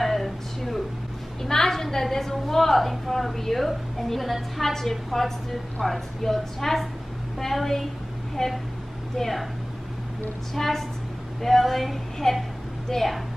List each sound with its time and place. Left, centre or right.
0.0 s a sound: centre
1.4 s a woman's voice: centre
10.5 s a woman's voice: centre
12.2 s a woman's voice: centre
12.9 s speech: centre